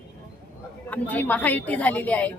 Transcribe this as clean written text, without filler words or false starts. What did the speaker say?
आमची महायुती झालेली आहे.